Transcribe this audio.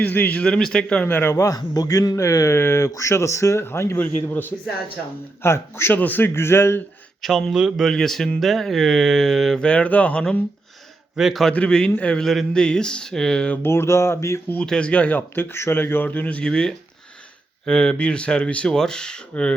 İzleyicilerimiz tekrar merhaba. Bugün Kuşadası hangi bölgeydi burası? Güzelçamlı. Ha, Kuşadası Güzelçamlı bölgesinde Verda Hanım ve Kadri Bey'in evlerindeyiz. Burada bir U tezgah yaptık. Şöyle gördüğünüz gibi bir servisi var.